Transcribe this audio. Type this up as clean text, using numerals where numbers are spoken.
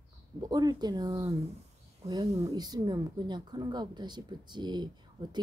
뭐 어릴 때는 고양이 뭐 있으면 뭐 그냥 크는가 보다 싶었지 어떻게.